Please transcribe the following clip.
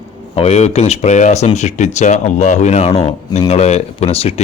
അവയൊക്കെ നിഷ്പ്രയാസം സൃഷ്ടിച്ച അള്ളാഹുവിനാണോ നിങ്ങളെ പുനഃസൃഷ്ടി?